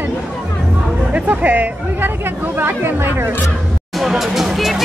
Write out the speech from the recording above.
It's okay. We gotta go back in later.